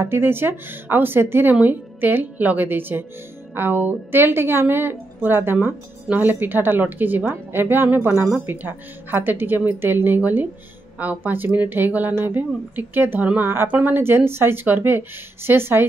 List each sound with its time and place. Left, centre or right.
0.0 s a woman's voice: right